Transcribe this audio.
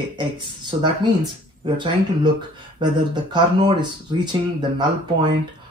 X. So that means we are trying to look whether the currNode is reaching the null point